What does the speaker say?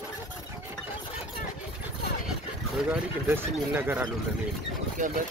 በጋሪ ግን ደስ የሚል ነገር አለው ለመሄድ።